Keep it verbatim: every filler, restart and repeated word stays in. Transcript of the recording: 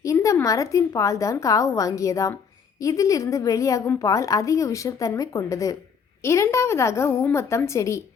இந்த மரத்தின் பால்தான் காவு வாங்கியதாம். இதிலிருந்து வெளியாகும் பால் அதிக விஷத்தன்மை கொண்டது. இரண்டாவதாக ஊமத்தம் செடி.